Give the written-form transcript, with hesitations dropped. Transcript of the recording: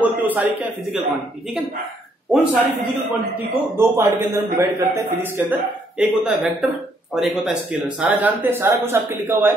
बोलते हो सारी क्या फिजिकल क्वांटिटी, ठीक है। उन सारी फिजिकल क्वांटिटी को दो पार्ट के अंदर हम डिवाइड करते हैं फिजिक्स के अंदर, एक होता है वेक्टर और एक होता है स्केलर। सारा जानते हैं, सारा कुछ आपके लिखा हुआ है।